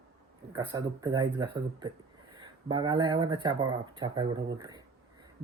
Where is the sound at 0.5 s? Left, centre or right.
Centre.